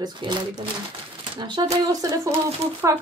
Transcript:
Cu ele, adică nu. Așa, dar eu o să le fac.